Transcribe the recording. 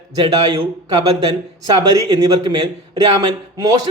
ജഡായു, കബന്ധൻ, ശബരി എന്നിവർക്ക് മേൽ രാമൻ മോഷണ